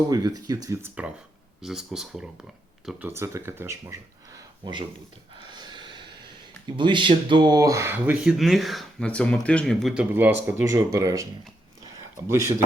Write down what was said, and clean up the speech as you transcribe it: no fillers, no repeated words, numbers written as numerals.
Відхід від справ в зв'язку з хворобою. Тобто це таке теж може бути. І ближче до вихідних на цьому тижні будьте, будь ласка, дуже обережні. А ближче до